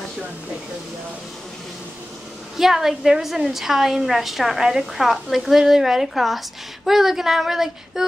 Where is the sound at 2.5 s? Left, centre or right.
Centre.